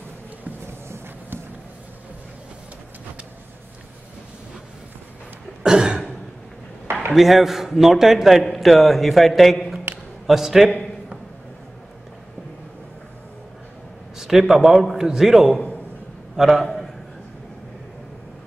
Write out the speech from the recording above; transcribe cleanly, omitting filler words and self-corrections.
We have noted that if I take a strip about 0 or